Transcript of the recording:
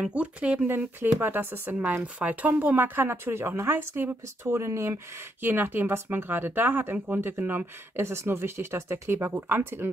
Gut klebenden Kleber, das ist in meinem Fall Tombow. Man kann natürlich auch eine Heißklebepistole nehmen, je nachdem, was man gerade da hat. Im Grunde genommen ist es nur wichtig, dass der Kleber gut anzieht und